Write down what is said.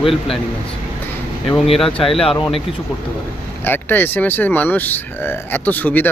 Well planning আছে এবং এরা চাইলে আরও অনেক কিছু করতে পারে। একটা এসএমএসে মানুষ এত সুবিধা।